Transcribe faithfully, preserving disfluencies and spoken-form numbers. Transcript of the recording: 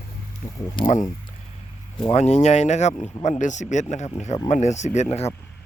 โอ้โหมัน หัวใหญ่ๆนะครับนี่มันเดือนสิบเอ็ดนะครับนี่ครับมันเดือนสิบเอ็ดนะครับ